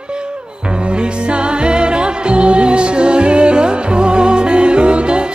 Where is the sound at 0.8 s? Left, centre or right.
Right.